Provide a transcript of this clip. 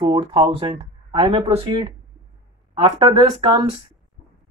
4000. I may proceed. After this comes